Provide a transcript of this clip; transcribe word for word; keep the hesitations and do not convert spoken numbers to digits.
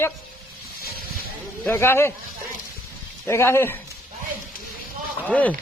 เจ๊กาเฮ้ เจ๊กาเฮ้ นี่.